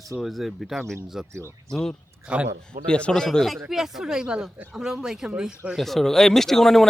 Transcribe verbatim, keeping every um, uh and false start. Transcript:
ওই যে ভিটামিন জাতীয় দূর খাবার। পেঁয়াজ ছোট ছোট। পেঁয়াজ ছোটই ভালো, আমরা মুম্বাই খামনি। পেঁয়াজ ছোট। এই মিষ্টি কুমড়া নিবো।